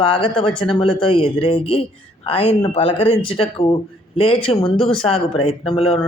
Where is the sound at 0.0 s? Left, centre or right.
Left.